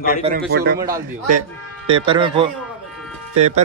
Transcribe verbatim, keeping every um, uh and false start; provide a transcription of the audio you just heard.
Paper में photo में डाल दियो। पे, पेपर में फो, पेपर।